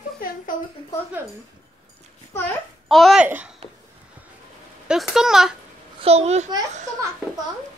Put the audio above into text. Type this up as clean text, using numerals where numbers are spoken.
So we can put in. First, Alright. It's summer, so we First the microphone.